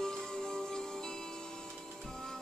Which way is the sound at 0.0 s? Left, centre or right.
Centre.